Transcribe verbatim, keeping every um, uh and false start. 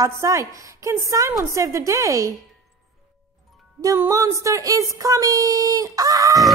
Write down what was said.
Outside. Can Simon save the day? The monster is coming! Ah!